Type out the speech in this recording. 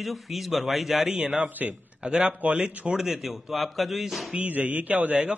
जो फीस भरवाई जा रही है ना आपसे, अगर आप कॉलेज छोड़ देते हो तो आपका जो इस फीस है ये क्या हो जाएगा?